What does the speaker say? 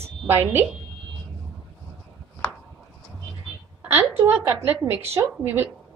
Binding. And to our cutlet mixture, we will